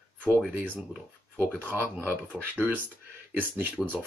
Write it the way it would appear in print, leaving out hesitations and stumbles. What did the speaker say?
Vorgelesen oder vorgetragen habe, verstößt, ist nicht unser